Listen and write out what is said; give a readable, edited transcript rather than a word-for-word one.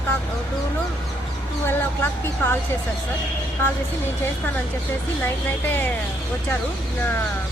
2 12 o'clockకి call చేశారు sir. Call చేసి నేను చేస్తానని చెప్పేసి నైట్ నైటే వచ్చారు. నా.